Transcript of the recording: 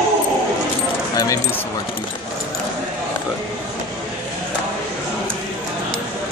Alright, maybe this will work, dude. But.